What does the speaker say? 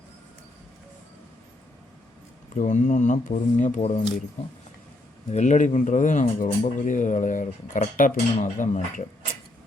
இப்படி ஒன்று ஒன்றா பொறுமையாக போட வேண்டியிருக்கும். இந்த வெள்ளடி பண்ணுறது நமக்கு ரொம்ப பெரிய வேலையாக இருக்கும். கரெக்டாக பின்னணும், அதுதான் மேட்ரு.